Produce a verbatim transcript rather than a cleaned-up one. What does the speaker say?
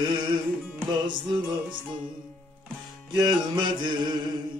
Nazlı nazlı gelmedi.